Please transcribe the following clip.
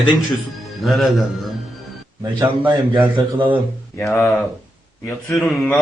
Neden içiyorsun? Nereden lan? Mekandayım, gel takılalım. Ya yatıyorum.